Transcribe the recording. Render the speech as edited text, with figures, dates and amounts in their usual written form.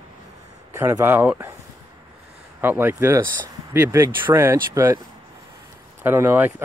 Kind of out like this. Be a big trench, but I don't know.